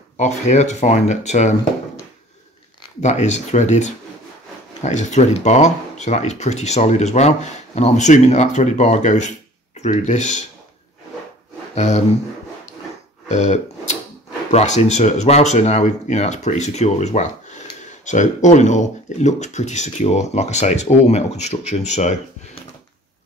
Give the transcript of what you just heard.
Off here to find that that is threaded. That is a threaded bar, so that is pretty solid as well. And I'm assuming that that threaded bar goes through this brass insert as well. So now that's pretty secure as well. So all in all, it looks pretty secure. Like I say, it's all metal construction, so.